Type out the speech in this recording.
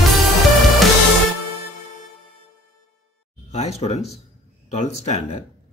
Hi students, 12th standard.